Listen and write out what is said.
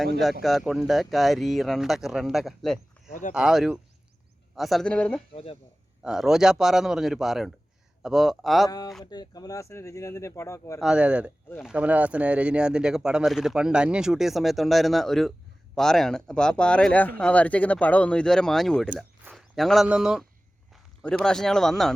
കക്ക കൊണ്ട കരി റണ്ടക്ക റണ്ടക്ക അല്ലേ? ആ സ്ഥലത്തിന് വരുന്ന റോജാപ്പാറ എന്ന് പറഞ്ഞൊരു പാറയുണ്ട്. അപ്പോൾ അതെ അതെ അതെ, കമലഹാസന് രജനീകാന്തിന്റെ ഒക്കെ പടം വരച്ചിട്ട് പണ്ട് അന്യം ഷൂട്ട് ചെയ്യുന്ന സമയത്തുണ്ടായിരുന്ന ഒരു പാറയാണ്. അപ്പോൾ ആ പാറയിൽ ആ വരച്ചേക്കുന്ന പടമൊന്നും ഇതുവരെ മാഞ്ഞു പോയിട്ടില്ല. ഞങ്ങളന്നൊന്നും ഒരു പ്രാവശ്യം ഞങ്ങൾ വന്നാണ്.